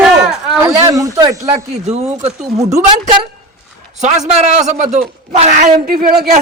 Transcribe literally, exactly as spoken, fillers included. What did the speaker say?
અલ્યા, હું તો એટલા કીધું કે તું મોઢું બંધ કર, શ્વાસ બહાર આવે છે બધો. પણ આ એમટી ફેડો કે.